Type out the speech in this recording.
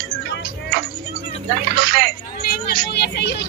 Name niyo kuya sa YouTube.